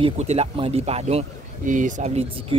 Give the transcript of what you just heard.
Kote l ap mande padon, e sa vle di ke.